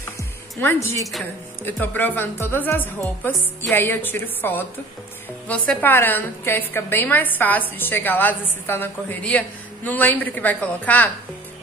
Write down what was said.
Uma dica, eu tô provando todas as roupas e aí eu tiro foto, vou separando, porque aí fica bem mais fácil de chegar lá, às vezes você tá na correria, não lembra o que vai colocar.